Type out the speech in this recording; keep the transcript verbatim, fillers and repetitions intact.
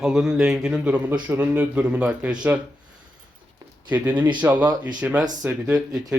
Halının renginin durumunda, şunun durumunda arkadaşlar. Kedinin inşallah işemezse bir de.